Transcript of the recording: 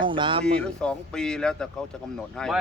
ห้องน้ำ ปีหรือ2 ปีแล้วแต่เขาจะกำหนดให้